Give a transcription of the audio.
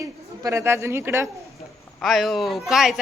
परत अजून इकडं आयो काय.